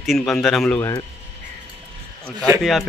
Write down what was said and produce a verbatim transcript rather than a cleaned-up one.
तीन बंदर हम लोग हैं और काफ़ी यहाँ पे।